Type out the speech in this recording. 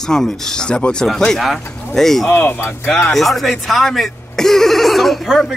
Time to step up to the plate. Hey. Oh my God. How did they time it so perfect?